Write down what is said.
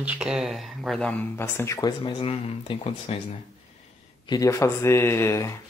Gente quer guardar bastante coisa, mas não tem condições, né? Queria fazer.